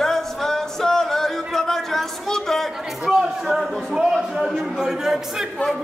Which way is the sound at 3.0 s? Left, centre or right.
Centre.